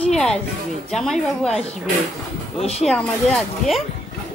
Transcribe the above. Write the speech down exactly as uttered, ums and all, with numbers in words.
আসবে, জামাইবাবু আসবে, এসে আমাদের আজকে।